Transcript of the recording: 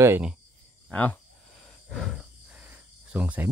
ยนี่ เอา สงสัย